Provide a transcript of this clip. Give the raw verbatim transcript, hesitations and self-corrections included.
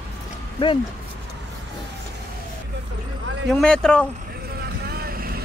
Ben. Yung metro.